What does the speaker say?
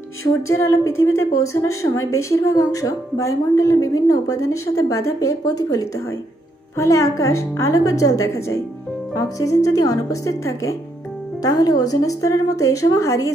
সূর্যের আলো পৃথিবীতে পৌঁছানোর সময় বেশিরভাগ অংশ বায়ুমণ্ডলের বিভিন্ন উপাদানের সাথে বাধা পেয়ে প্রতিফলিত হয়, ফলে আকাশ আলোকোজ্জ্বল দেখা যায়। অক্সিজেন যদি অনুপস্থিত থাকে তাহলে ওজোন স্তরের মতো এসবও হারিয়ে।